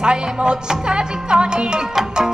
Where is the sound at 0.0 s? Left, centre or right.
Right.